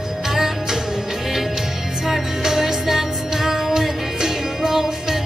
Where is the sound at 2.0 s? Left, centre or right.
Centre.